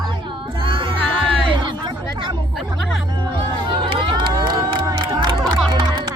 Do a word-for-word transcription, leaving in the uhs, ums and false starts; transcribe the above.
ใช่ แล้วหนูก็หา